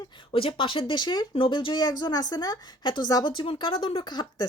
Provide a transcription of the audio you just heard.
ওই যে পাশের দেশের নোবেলজয়ী একজন আছে না, হ্যাঁ তো যাবজ্জীবন কারাদণ্ড খাটতেছে।